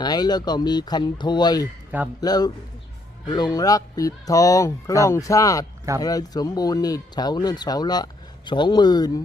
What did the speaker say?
ายแล้วก็มีคันทวย ครับ แล้ว ลงรักปิดทองล่องชาติ ครับ อะไรสมบูรณ์นี่เสานั่นเสาละ20,000